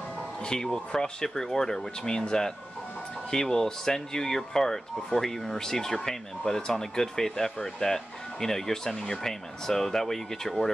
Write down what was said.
He will cross-ship your order, which means that he will send you your parts before he even receives your payment, but it's on a good faith effort that, you know, you're sending your payment. So that way you get your order.